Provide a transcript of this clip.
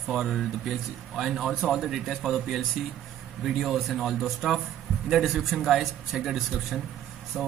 For the PLC and also all the details for the PLC videos and all those stuff in the description, guys. Check the description. So.